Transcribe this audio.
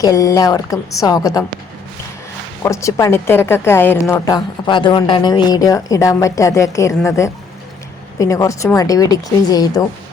എല്ലാവർക്കും സ്വാഗതം. കുറച്ച് പണിത്തിരക്കൊക്കെ ആയിരുന്നു കേട്ടോ. അപ്പോൾ അതുകൊണ്ടാണ് വീഡിയോ ഇടാൻ പറ്റാതെയൊക്കെ ഇരുന്നത്. പിന്നെ കുറച്ച് മടി പിടിക്കുകയും ചെയ്തു.